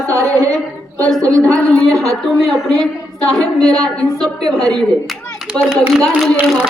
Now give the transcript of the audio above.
सारे हैं, पर संविधान लिए हाथों में अपने, साहेब मेरा इन सब पे भारी है। पर संविधान लिए हाथों।